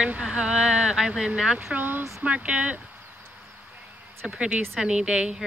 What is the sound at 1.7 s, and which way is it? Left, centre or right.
Speech, right.